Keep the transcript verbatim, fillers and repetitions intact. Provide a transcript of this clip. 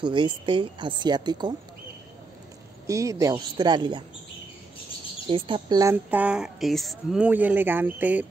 Sudeste asiático y de Australia. Esta planta es muy elegante.